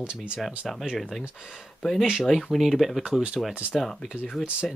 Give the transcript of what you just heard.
Multimeter out and start measuring things. But initially we need a bit of a clue as to where to start, because if we were to sit